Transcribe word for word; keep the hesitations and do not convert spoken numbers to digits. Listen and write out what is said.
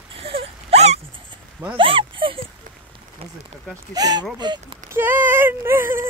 מה זה? מה זה? קקשקי של רובוט? כן!